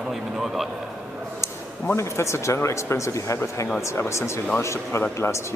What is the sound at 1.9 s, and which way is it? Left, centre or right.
Speech, left.